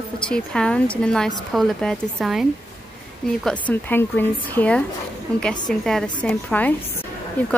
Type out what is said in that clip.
For £2 in a nice polar bear design. And you've got some penguins here. I'm guessing they're the same price. You've got